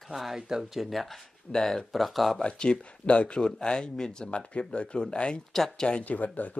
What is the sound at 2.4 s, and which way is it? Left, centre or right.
Speech, left.